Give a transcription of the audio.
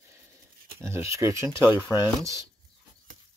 And subscription. Tell your friends.